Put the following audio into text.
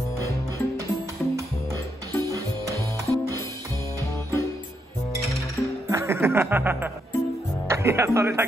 いや、それだ。